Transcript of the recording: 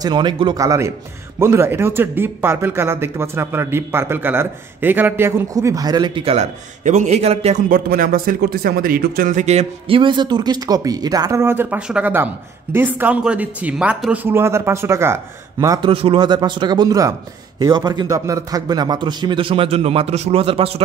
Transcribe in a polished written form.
অনেকগুলো কালারে। বন্ধুরা, এটা হচ্ছে deep purple colour, দেখতে পাচ্ছেন আপনারা deep purple colour. এই কালারটি এখন খুবই ভাইরাল একটি কালার এবং এই কালারটি এখন বর্তমানে আমরা সেল করতেছি আমাদের ইউটিউব চ্যানেল থেকে। USA তুর্কিশ copy, এটা 18,500 টাকা দাম, ডিসকাউন্ট করে দিচ্ছি মাত্র 16,500 টাকা, মাত্র 16,500 টাকা। বন্ধুরা, এই অফার কিন্তু আপনার থাকবে না, মাত্র সীমিত সময়ের জন্য, মাত্র 16,500।